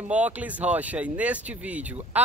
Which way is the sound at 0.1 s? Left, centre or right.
Right.